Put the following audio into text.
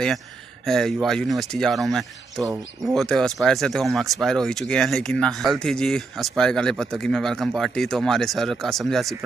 हैं युवा यूनिवर्सिटी जा रहा हूँ मैं। तो वो तो अस्पायर से थे, हम एक्सपायर हो ही चुके हैं, लेकिन ना कल थी जी अस्पायर वाले पत्तों की मैं welcome party. तो हमारे सर कासम जासी।